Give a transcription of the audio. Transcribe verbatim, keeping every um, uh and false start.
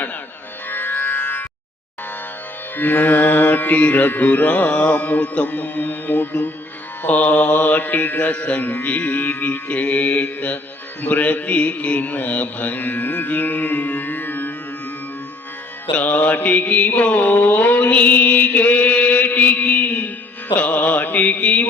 నాటి రఘురాము తమ్ముడు పాటిగ సంజీవి చేత బ్రతికిన భంగి కాటికి బోనీకేటికి కాటికి.